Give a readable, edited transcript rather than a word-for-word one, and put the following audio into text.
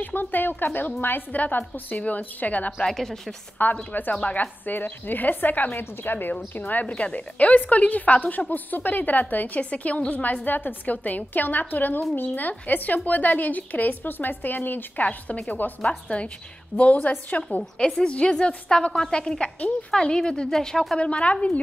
Manter o cabelo mais hidratado possível antes de chegar na praia, que a gente sabe que vai ser uma bagaceira de ressecamento de cabelo, que não é brincadeira. Eu escolhi de fato um shampoo super hidratante. Esse aqui é um dos mais hidratantes que eu tenho, que é o Natura Lumina. Esse shampoo é da linha de crespos, mas tem a linha de cachos também que eu gosto bastante. Vou usar esse shampoo. Esses dias eu estava com a técnica infalível de deixar o cabelo maravilhoso.